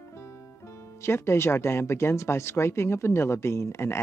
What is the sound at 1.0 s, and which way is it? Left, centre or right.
Speech, left.